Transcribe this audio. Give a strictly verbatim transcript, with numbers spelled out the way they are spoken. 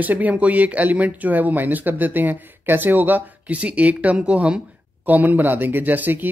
से भी हम कोई एक एलिमेंट जो है वो माइनस कर देते हैं। कैसे होगा, किसी एक टर्म को हम कॉमन बना देंगे, जैसे कि।